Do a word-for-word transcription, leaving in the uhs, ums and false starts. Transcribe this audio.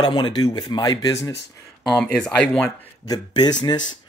I wanna do with my business, um, is I want the business.